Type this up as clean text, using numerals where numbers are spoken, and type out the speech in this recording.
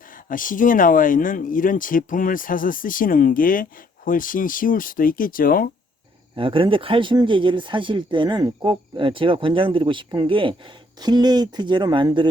시중에 나와 있는 이런 제품을 사서 쓰시는 게 훨씬 쉬울 수도 있겠죠. 그런데 칼슘 제제를 사실 때는 꼭 제가 권장드리고 싶은 게 킬레이트제로 만들어.